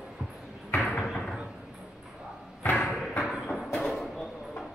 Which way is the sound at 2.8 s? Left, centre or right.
Centre.